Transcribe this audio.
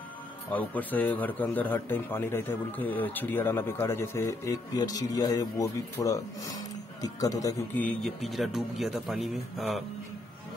और ऊपर से घर के अंदर हर टाइम पानी रहता है बोल के चिड़िया रहना बेकार है। जैसे एक पेयर चिड़िया है वो भी थोड़ा दिक्कत होता है क्योंकि ये पिंजरा डूब गया था पानी में। हाँ।